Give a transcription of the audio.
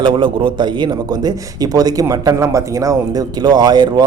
அளவில் குரோத் ஆகி நமக்கு வந்து இப்போதைக்கு மட்டன்லாம் பார்த்தீங்கன்னா வந்து கிலோ 1000 ரூபா.